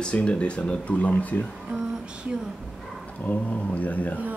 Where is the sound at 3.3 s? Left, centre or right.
Left.